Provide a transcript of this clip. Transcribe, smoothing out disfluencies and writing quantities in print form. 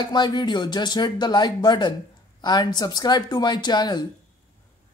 Like my video, just hit the like button and subscribe to my channel.